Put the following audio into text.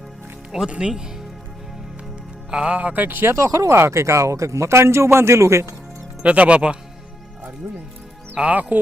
હોત નહીં. આ કંઈક છે તો ખરું, આ કંઈક મકાન જેવું બાંધેલું છે રતા બાપા. આ આખું.